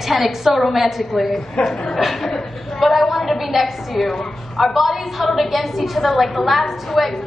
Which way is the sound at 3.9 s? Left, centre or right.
Centre.